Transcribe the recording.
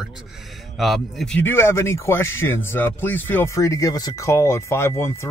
If you do have any questions, please feel free to give us a call at 513.